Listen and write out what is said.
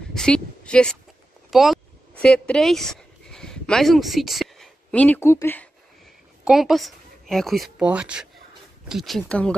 C, G, Polo, C3, mais um City, Mini Cooper, Compass, EcoSport, que tinha que estar no lugar.